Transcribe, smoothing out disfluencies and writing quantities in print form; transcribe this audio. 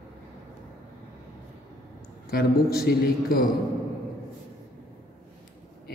Carboxylic.